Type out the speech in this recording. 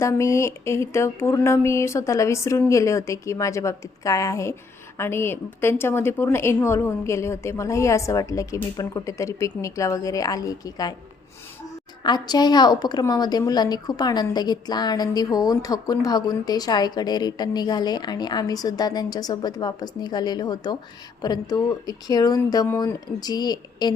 मी इथं पूर्ण मी स्वतःला विसरून गेले होते की माझ्या बाबतीत काय आहे आणि त्यांच्यामध्ये पूर्ण इन्व्हॉल्व होऊन गेले होते. मलाही असं वाटलं की मी पण कुठेतरी पिकनिकला वगैरे आली की काय. आजच्या ह्या उपक्रमामध्ये मुलांनी खूप आनंद घेतला. आनंदी होऊन थकून भागून ते शाळेकडे रिटर्न निघाले आणि आम्हीसुद्धा त्यांच्यासोबत वापस निघालेलो होतो. परंतु खेळून दमून जी.